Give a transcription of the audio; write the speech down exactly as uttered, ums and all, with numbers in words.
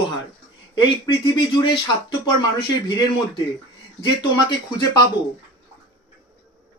উপহার। এই পৃথিবী জুড়ে স্বার্থপর মানুষের ভিড়ের মধ্যে যে তোমাকে খুঁজে পাবো।